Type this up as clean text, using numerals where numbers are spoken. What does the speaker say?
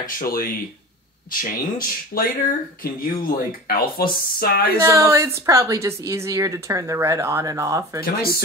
Actually change later? Can you like alpha size? No, it's probably just easier to turn the red on and off. And Can I